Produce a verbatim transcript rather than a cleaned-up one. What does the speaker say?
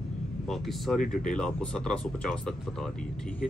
बाकी सारी डिटेल आपको सत्रह सौ पचास तक बता दी है, ठीक है।